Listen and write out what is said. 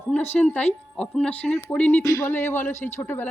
অপর্ণা সেন, তাই অপর্ণা সেনের পরিণতি বলো, এ বলো, সেই ছোটোবেলা।